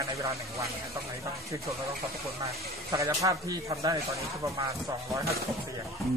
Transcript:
ในเวลา1 วันนะต้องชื่นชมแล้วก็ขอบพระคุณมากศักยภาพที่ทำได้ในตอนนี้คือประมาณ 256 เตียง